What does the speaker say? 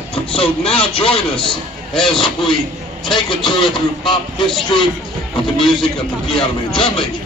So now join us as we take a tour through pop history with the music of the Piano Man. Drum Major.